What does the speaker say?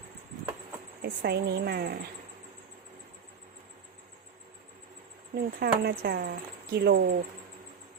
ได้ไซส์นี้มา นึ่งข้าวน่าจะกิโล